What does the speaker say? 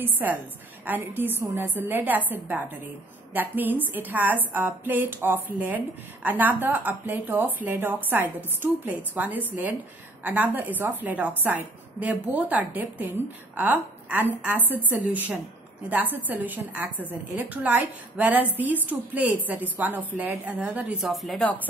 Cells, and it is known as a lead acid battery. That means it has a plate of lead, another a plate of lead oxide. That is two plates, one is lead, another is of lead oxide. They both are dipped in an acid solution. The acid solution acts as an electrolyte, whereas these two plates, that is one of lead and another is of lead oxide.